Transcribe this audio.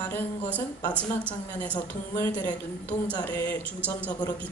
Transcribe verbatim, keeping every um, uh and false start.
다른 것은 마지막 장면에서 동물들의 눈동자를 중점적으로.